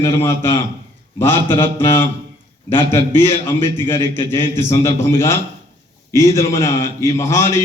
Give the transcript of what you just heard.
నిర్మాత Bharat Ratna doctor BR Ambedkar గారి యొక్క జయంతి సందర్భముగా ఈ దినమున ఈ మహానీయ.